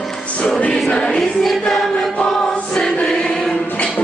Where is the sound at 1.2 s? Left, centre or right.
Centre.